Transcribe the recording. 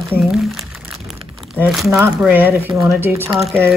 That's not bread. If you want to do tacos.